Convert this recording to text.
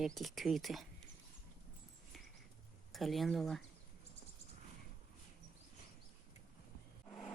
Які квіти. Календула.